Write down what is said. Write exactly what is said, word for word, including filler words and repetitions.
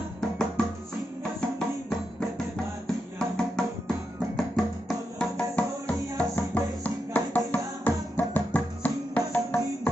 সিংহাসনী মুখেতে বাজিয়া উঠল। বলদে চড়িয়া শিবে সিংহাই দিলা হাঁক, সিংহাসনী।